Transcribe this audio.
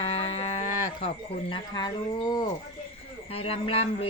ขอบคุณนะคะลูก ให้ร่ำร่ำรวย